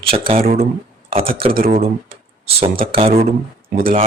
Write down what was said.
ഭിക്ഷക്കാരോടും അധഃകൃതരോടും സ്വന്തക്കാരോടും.